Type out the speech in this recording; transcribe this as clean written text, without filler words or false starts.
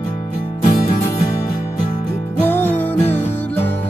It wanted.